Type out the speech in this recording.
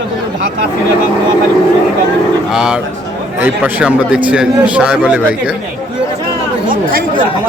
ঢাকা, চিটাগাং, নোয়াখালী। আর এই পাশে আমরা দেখছি সাহেব আলী ভাইকে।